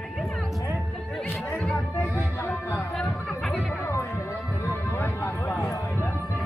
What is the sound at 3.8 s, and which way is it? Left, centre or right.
Music, left.